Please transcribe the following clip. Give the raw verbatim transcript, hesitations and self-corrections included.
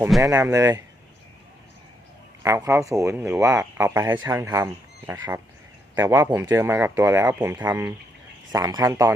ผมแนะนำเลย เอาเข้าศูนย์หรือว่าเอาไปให้ช่างทำนะครับ แต่ว่าผมเจอมากับตัวแล้วผมทำสามขั้นตอน